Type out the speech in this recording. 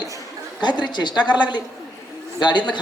काहीतरी चेष्टा करायला लागली गाडीतनं.